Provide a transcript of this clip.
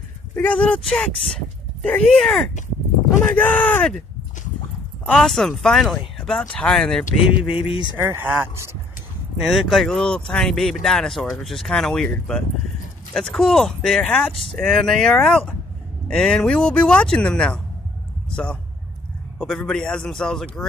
We got little chicks. They're here. Oh my God. Awesome. Finally. About time their baby babies are hatched. They look like little tiny baby dinosaurs, which is kind of weird, but that's cool. They are hatched and they are out. And we will be watching them now. So, hope everybody has themselves a great